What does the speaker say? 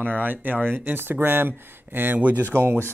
On our Instagram, and we're just going with.